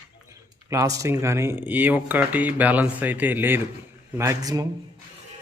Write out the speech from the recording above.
Plastering కానీ ఏ ఒక్కటి balance అయితే లేదు మ్యాక్సిమం.